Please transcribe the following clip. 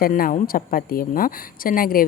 சென்னாவும் சப்பாத்தியும் தான். சென்னா கிரேவி.